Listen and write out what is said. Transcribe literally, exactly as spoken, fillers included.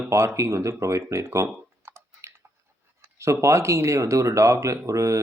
Parking வந்து provide பண்ணியிருக்கோம். So பார்க்கிங்லேயே வந்து ஒரு டாக்ல ஒரு.